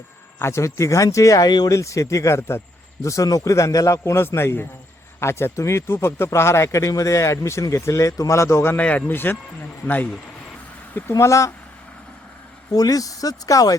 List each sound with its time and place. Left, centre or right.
0.3 s speech: left
1.5 s speech: left
1.7 s speech: left
8.8 s speech: left
11.2 s speech: left
12.7 s speech: left